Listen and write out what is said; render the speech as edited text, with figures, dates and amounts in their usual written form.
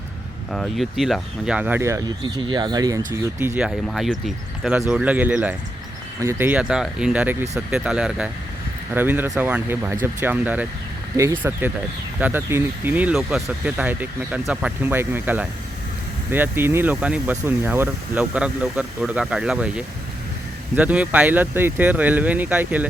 युतीला, म्हणजे आघाडी, युतीची जी आघाडी, यांची युती जी आहे महायुती, त्याला जोडलं गेलेलं आहे. म्हणजे तेही आता इनडायरेक्टली सत्तेत आल्यासारखं आहे. रवींद्र चव्हाण हे भाजपचे आमदार आहेत, तेही सत्तेत आहेत. तर आता तिन्ही लोकं सत्तेत आहेत, एकमेकांचा पाठिंबा एकमेकाला आहे. तर या तिन्ही लोकांनी बसून ह्यावर लवकरात लवकर तोडगा काढला पाहिजे. जर तुम्ही पाहिलं तर इथे रेल्वेने काय केलं?